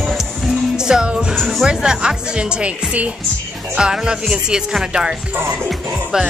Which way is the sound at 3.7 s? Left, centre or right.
Centre.